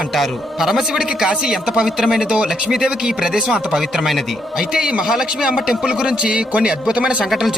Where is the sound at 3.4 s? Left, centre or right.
Right.